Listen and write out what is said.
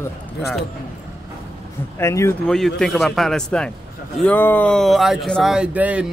All right. And you, what you think about Palestine? Yo, I day.